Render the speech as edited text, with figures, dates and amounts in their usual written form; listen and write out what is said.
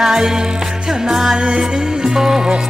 ชะไหน โกหก